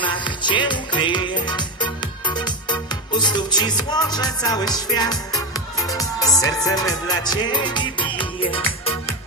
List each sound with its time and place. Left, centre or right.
0.0 s music: centre